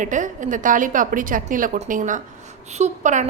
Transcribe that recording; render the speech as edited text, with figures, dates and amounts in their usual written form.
இந்த தாளிப்பை அப்படி சட்னியில் கொட்டினீங்கன்னா சூப்பரான.